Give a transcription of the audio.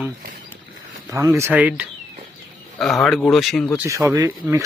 Fungicide, হাড় গুঁড়ো, শিংকুচি সবই মিক্স।